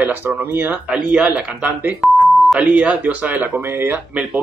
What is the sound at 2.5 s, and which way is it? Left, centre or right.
Speech, centre.